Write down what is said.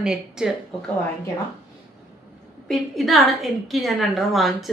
Net ഒക്കെ വാങ്ങിക്കണം. പിന്നെ ഇതാണ് എനിക്ക് ഞാൻ രണ്ടെണ്ണം വാങ്ങിച്ചത്.